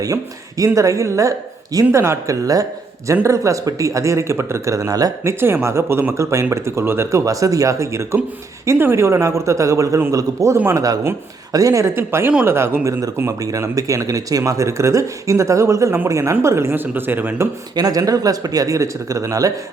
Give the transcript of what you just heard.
இந்த ரயிலில் இந்த நாட்களில் ஜென்ரல் கிளாஸ் பெட்டி அதிகரிக்கப்பட்டிருக்கிறதுனால நிச்சயமாக பொதுமக்கள் பயன்படுத்திக் கொள்வதற்கு வசதியாக இருக்கும். இந்த வீடியோவில் நான் கொடுத்த தகவல்கள் உங்களுக்கு போதுமானதாகவும் அதே நேரத்தில் பயனுள்ளதாகவும் இருந்திருக்கும் அப்படிங்கிற நம்பிக்கை எனக்கு நிச்சயமாக இருக்கிறது. இந்த தகவல்கள் நம்முடைய நண்பர்களையும் சென்று சேர வேண்டும். ஏன்னா ஜென்ரல் கிளாஸ் பெட்டி அதிகரிச்சிருக்கிறதுனால.